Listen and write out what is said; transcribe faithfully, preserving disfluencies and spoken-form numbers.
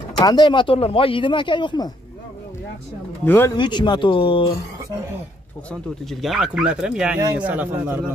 Qanday motorlar? Moy yeydimi aka, yo'qmi? Yaxshi. nol uch motor. to'qson to'rtinchi yilgi, akkumulyator ham yangi, salafanlar bilan.